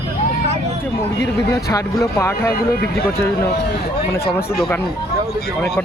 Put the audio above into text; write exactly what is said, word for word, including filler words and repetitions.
হচ্ছে মুরগির বিভিন্ন ছাটগুলো, পাঠাগুলো বিক্রি করছে বিভিন্ন মানে সমস্ত দোকান অনেক।